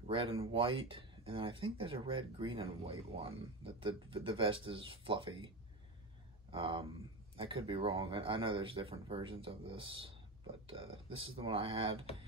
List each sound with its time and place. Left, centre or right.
0.1 s speech: centre
6.5 s speech: centre